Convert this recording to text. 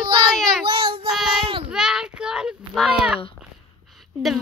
Fire! I'm back on fire. The